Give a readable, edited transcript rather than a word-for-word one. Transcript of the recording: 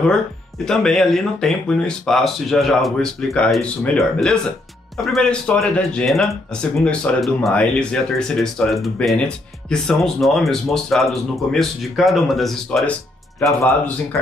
E também ali no tempo e no espaço, e já já vou explicar isso melhor, beleza? A primeira história é da Jenna, a segunda história é do Miles e a terceira história é do Bennett, que são os nomes mostrados no começo de cada uma das histórias, gravados em